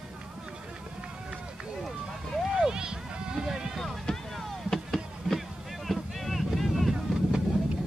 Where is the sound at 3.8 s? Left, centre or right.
Centre.